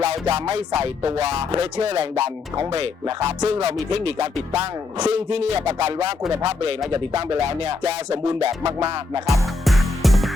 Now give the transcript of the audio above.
เราจะไม่ใส่ตัว pressure แรงดันของเบรกนะครับ ซึ่งเรามีเทคนิคการติดตั้ง ซึ่งที่นี่ประกันว่าคุณภาพเบรกหลังจากติดตั้งไปแล้วเนี่ยจะสมบูรณ์แบบมากๆนะครับ